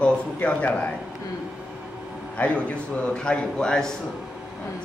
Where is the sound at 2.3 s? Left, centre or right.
Centre.